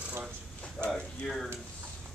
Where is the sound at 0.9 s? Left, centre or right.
Centre.